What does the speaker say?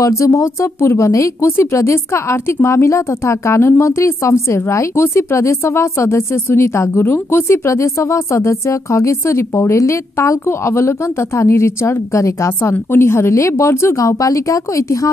बर्जु महोत्सव पूर्व नै कोशी प्रदेशका आर्थिक मामिला तथा कानून मन्त्री शमशेर राई, कोशी प्रदेशसभा सदस्य सुनिता गुरुङ, कोशी प्रदेशसभा सदस्य खगेश्वरी पौडेलले तालको अवलोकन तथा निरीक्षण गरेका छन्। उनीहरूले बर्जु गाउँपालिकाको इतिहास।